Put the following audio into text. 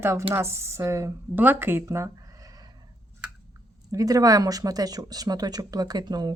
В нас блакитна. Відриваємо шматочок блакитного.